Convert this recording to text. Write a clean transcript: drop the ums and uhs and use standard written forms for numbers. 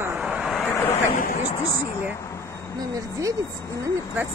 В которых они прежде жили. Номер 9 и номер 20.